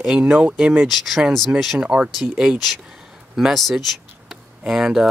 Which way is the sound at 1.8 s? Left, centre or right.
Centre.